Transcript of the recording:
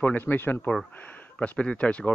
Fullness Mission for Prosperity Church.